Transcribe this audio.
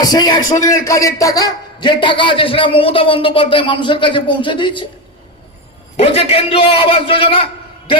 সেই 100 দিনের কাজের টাকা, যে টাকা আছে সেটা মমতা বন্দ্যোপাধ্যায় মানুষের কাছে পৌঁছে দিয়েছে। বলছে কেন্দ্রীয় আবাস যোজনা।